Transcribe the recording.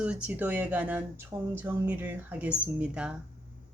지도에 관한 총정리를 하겠습니다.